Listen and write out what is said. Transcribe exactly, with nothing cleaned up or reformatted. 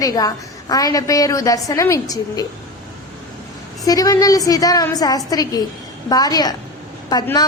ఆయన పేరు దర్శనమిచ్చింది. సిరివెన్నెల సీతారామ శాస్త్రికి భార్య పద్మా.